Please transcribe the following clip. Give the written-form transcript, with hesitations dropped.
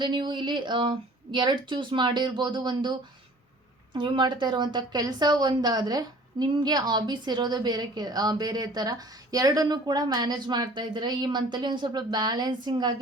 ನೀವು ಇಲ್ಲಿ ಎರಡು ಚೂಸ್ ಮಾಡಿರ್ಬೋದು. ಒಂದು ನೀವು ಮಾಡ್ತಾ ಇರುವಂಥ ಕೆಲಸ ಒಂದಾದರೆ, ನಿಮಗೆ ಹಾಬೀಸ್ ಇರೋದು ಬೇರೆ ಥರ. ಎರಡನ್ನೂ ಕೂಡ ಮ್ಯಾನೇಜ್ ಮಾಡ್ತಾ ಇದ್ದೀರಾ. ಈ ಮಂತಲ್ಲಿ ಒಂದು ಸ್ವಲ್ಪ ಬ್ಯಾಲೆನ್ಸಿಂಗ್ ಆಗಿ.